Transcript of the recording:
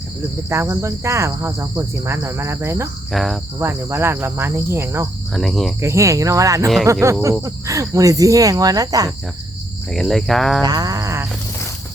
ลุ้นไปตามกันเบิ่งจ้าว่าเฮาสองคนสิมาหน่อยมาแล้วไปเนาะ ครับ เมื่อวานเนี่ยว่าลานว่ามาแห้งๆเนาะ อันนี้แห้ง ก็แห้งอยู่เนาะว่าลานเนาะ แห้งอยู่ มื้อนี้สิแห้งว่านะจ้า ครับไปกันเลยครับ จ้า